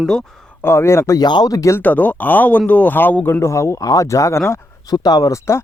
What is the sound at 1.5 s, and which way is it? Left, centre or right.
Speech, left.